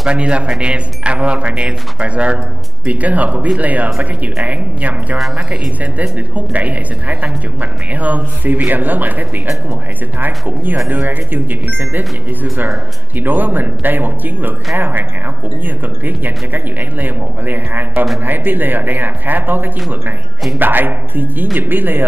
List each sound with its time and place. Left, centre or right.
0.1 s speech: right
10.9 s speech: right
13.2 s speech: right